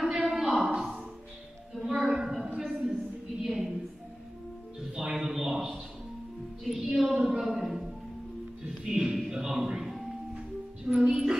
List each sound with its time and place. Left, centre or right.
0.0 s a sound: centre
1.8 s music: centre
2.4 s a sound: centre
3.4 s a man's voice: centre
4.9 s a man's voice: centre
6.6 s music: centre
7.0 s a woman's voice: centre
8.8 s a sound: centre
9.3 s music: centre
10.9 s music: right